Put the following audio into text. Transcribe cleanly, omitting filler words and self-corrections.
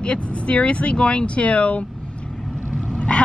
It's seriously going to